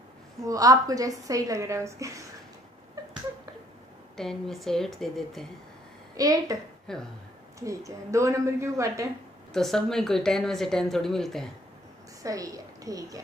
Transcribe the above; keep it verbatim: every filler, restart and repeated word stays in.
वो आपको जैसे सही लग रहा है उसके। टेन में से एट दे देते हैं। एट? हाँ। ठीक है, दो नंबर क्यों काटे? तो सब में कोई टेन में से टेन थोड़ी मिलते हैं। सही है, ठीक है।